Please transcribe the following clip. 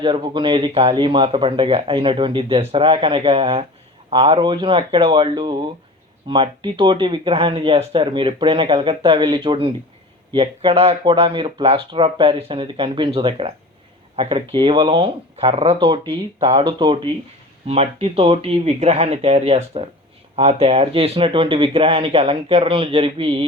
జరుపుకునేది కాళీమాత పండగ అయినటువంటి దసరా కనుక ఆ రోజున అక్కడ వాళ్ళు మట్టితోటి విగ్రహాన్ని చేస్తారు. మీరు ఎప్పుడైనా కలకత్తా వెళ్ళి చూడండి, ఎక్కడా కూడా మీరు ప్లాస్టర్ ఆఫ్ ప్యారిస్ అనేది కనిపించదు అక్కడ. అక్కడ కేవలం కర్రతోటి, తాడుతోటి, మట్టితోటి విగ్రహాన్ని తయారు చేస్తారు. ఆ తయారు చేసినటువంటి విగ్రహానికి అలంకరణలు జరిపి.